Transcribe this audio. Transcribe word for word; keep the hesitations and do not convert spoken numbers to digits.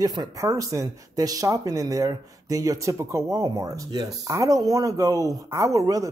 Different person that's shopping in there than your typical Walmarts. Yes. I don't wanna go, I would rather